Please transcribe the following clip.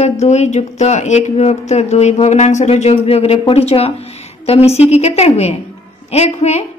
2 ଯୁକ୍ତ 1 ବିଭକ୍ତ 2 ଭଗ୍ନାଂଶର ଯୋଗ ବିୟୋଗରେ ପଢ଼ିଛ ତ ମିଶିକି କେତେ ହୁଏ? 1 ହୁଏ।